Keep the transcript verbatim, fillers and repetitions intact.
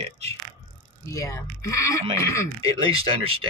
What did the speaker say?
Yeah. I mean, at least understand.